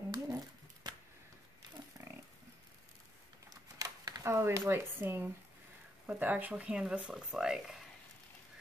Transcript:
Get it. Alright. I always like seeing what the actual canvas looks like.